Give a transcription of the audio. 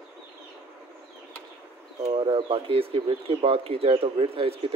और बाकी इसकी विड्थ की बात की जाए तो विड्थ है इसकी।